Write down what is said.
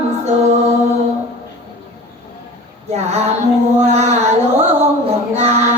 สุข อย่ามัวหลงงมงา